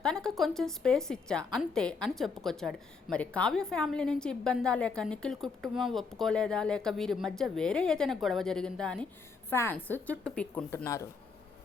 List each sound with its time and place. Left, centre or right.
0.0 s a woman's voice: centre